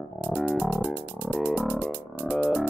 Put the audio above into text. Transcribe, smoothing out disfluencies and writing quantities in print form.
(no speech)